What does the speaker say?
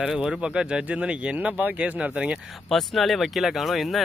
ஒரு பக்கம் ஜட்ஜ் இருந்தா என்னப்பா கேஸ் நடத்துறீங்க, ஃபர்ஸ்ட் நாளே வக்கீலை காணோம், என்ன.